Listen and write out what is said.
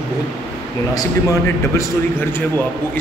बहुत मुनासिब डिमांड है। डबल स्टोरी घर जो है वो आपको।